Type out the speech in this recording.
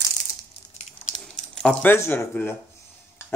Απαίσιο, ρε φίλε.